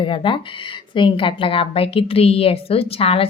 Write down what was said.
కదా. సో ఇంకా అట్లాగా అబ్బాయికి 3 years చాలా.